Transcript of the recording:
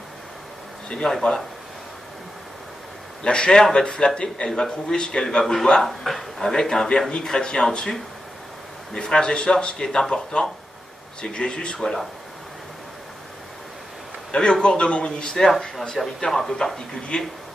Le Seigneur n'est pas là. La chair va être flattée, elle va trouver ce qu'elle va vouloir, avec un vernis chrétien au-dessus. Mes frères et sœurs, ce qui est important, c'est que Jésus soit là. Vous savez, au cours de mon ministère, je suis un serviteur un peu particulier.